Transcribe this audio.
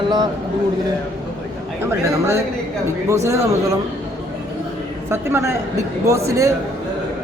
ഇത് കൂടുതൽ. ഞാൻ പറയട്ടെ, നമ്മൾ ബിഗ് ബോസിനെ സംബന്ധിച്ചോളം സത്യം പറഞ്ഞാൽ ബിഗ് ബോസിൽ.